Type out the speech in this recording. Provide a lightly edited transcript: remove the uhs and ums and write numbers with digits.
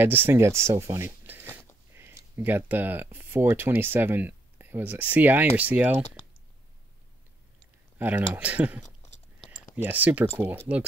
I just think that's so funny. We got the 427, was it CI or CL? I don't know. Yeah, super cool. Looks